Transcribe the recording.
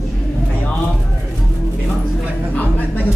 可以哦，可以吗？各位，好，来麦克。